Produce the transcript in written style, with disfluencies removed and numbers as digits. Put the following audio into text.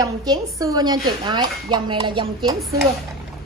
Dòng chén xưa nha chị. Đấy, dòng này là dòng chén xưa.